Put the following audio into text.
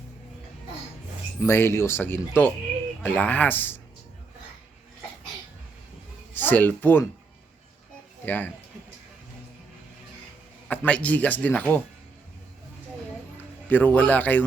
Mahilig ako sa ginto, alahas, cellphone. Yan. At may GCash din ako. Pero wala kayong